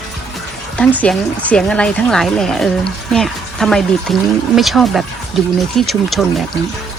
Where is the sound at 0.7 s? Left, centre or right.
Centre.